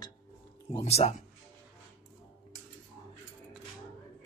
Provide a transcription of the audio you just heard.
Ngomsamo.